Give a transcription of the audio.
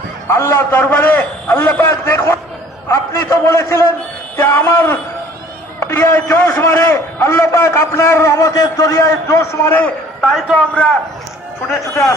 আল্লাহর দরবারে আল্লাহ পাক দেখুন, আপনি তো বলেছিলেন যে আমার দরিয়ায় জোশ মারে, আল্লাহ পাক আপনার রহমতের দরিয়ায় জোশ মারে, তাই তো আমরা ছুটে ছুটে।